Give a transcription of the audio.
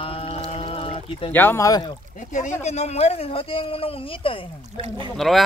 Ya vamos a ver. Es que dicen que no muerden, solo tienen una uñita, dejan. No lo voy a